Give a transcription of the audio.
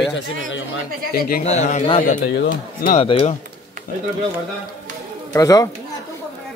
Así me cayó mal. ¿Quién? Nada te ayudó. Nada te ayudó. Ahí te lo voy a guardar. ¿Qué pasó?